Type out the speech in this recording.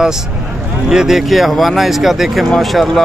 ये देखिए हवाना इसका देखें माशाअल्लाह।